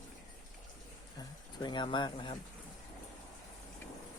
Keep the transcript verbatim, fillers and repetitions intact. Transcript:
สวยงามมากนะครับ